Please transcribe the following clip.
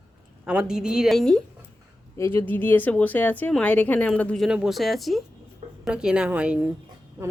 আমার দিদির আইনি, এই যে দিদি এসে বসে আছে মায়ের এখানে, আমরা দুজনে বসে আছি, কেনা হয়নি।